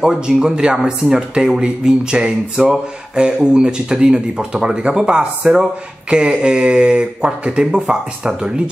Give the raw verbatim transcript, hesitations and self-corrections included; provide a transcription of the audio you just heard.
Oggi incontriamo il signor Teuli Vincenzo, eh, un cittadino di Portopalo di Capopassero che eh, qualche tempo fa è stato licenziato.